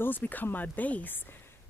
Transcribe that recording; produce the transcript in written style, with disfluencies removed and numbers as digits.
Those become my base.